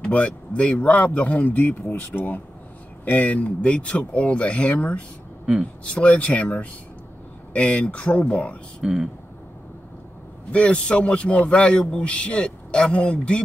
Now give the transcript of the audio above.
But they robbed the Home Depot store and they took all the hammers, sledgehammers, and crowbars. There's so much more valuable shit at Home Depot.